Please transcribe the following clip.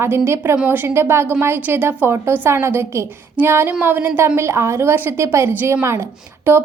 അതിന്റെ പ്രമോഷന്റെ ഭാഗമായി ചെയ്ത ഫോട്ടോസാണതൊക്കെ. ഞാനും അവനും തമ്മിൽ 6 വർഷത്തെ പരിചയമാണ്. ടോപ്പ്.